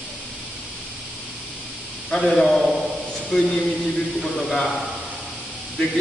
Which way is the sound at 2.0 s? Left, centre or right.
Centre.